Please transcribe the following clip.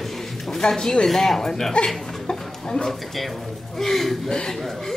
Got you in that one. No. Broke the camera.